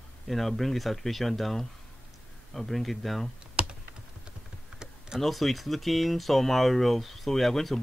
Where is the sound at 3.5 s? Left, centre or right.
Right.